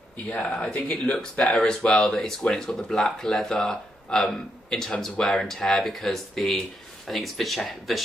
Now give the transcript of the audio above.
Yeah, I think it looks better as well that it's when it's got the black leather in terms of wear and tear, because I think it's Vachetta